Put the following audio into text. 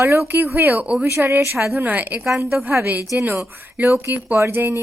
অলৌকিক হয়েও অভিসারের সাধনা একান্তভাবে যেন লৌকিক পর্যায়ে।